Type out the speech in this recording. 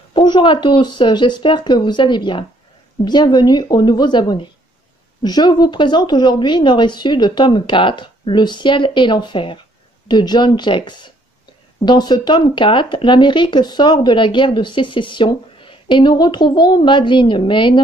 Bonjour à tous, j'espère que vous allez bien. Bienvenue aux nouveaux abonnés. Je vous présente aujourd'hui Nord et Sud, tome 4, Le ciel et l'enfer, de John Jakes. Dans ce tome 4, l'Amérique sort de la guerre de sécession et nous retrouvons Madeline Maine.